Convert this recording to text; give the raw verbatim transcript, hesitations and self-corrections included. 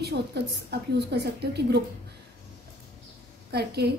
Shortcuts आप use कर सकते हो कि ग्रुप करके।